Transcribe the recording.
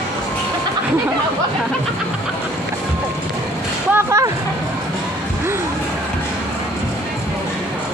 Kuha ka.